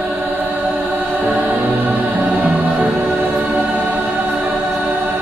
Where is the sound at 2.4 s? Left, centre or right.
Right.